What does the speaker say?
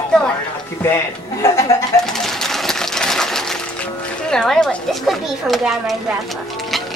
Door. Tibet. I wonder what this could be from Grandma and Grandpa.